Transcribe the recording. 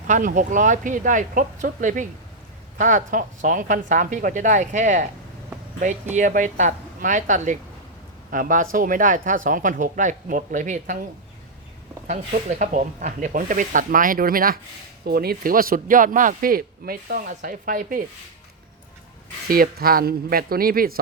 1,600พี่ได้ครบชุดเลยพี่ ถ้า2,300พี่ก็จะได้แค่ ใบเจียใบตัดไม้ตัดเหล็ก บาโซ่ไม่ได้ถ้า2,600ได้หมดเลยพี่ทั้งชุดเลยครับผมอ่ะเดี๋ยวผมจะไปตัดไม้ให้ดูนะพี่นะตัวนี้ถือว่าสุดยอดมากพี่ไม่ต้องอาศัยไฟพี่ เสียบถ่านแบตตัวนี้พี่